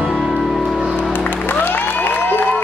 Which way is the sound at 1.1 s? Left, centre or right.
Left.